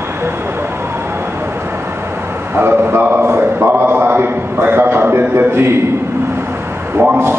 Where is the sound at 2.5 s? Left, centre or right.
Right.